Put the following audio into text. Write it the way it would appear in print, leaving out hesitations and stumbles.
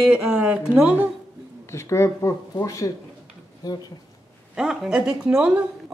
Det er knogle? Det skal være på forsæt. Ja, er det knogle?